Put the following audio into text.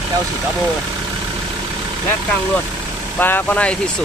Keo chỉ cabo này, nét căng luôn. Và con này thì sử